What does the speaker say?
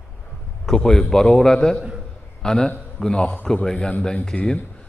Ko'payib boraveradi. Ana gunoh ko'paygandan keyin.